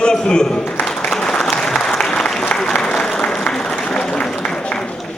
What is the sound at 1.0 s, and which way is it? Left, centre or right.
Applause, centre.